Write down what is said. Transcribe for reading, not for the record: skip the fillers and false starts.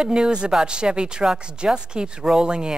Good news about Chevy trucks just keeps rolling in.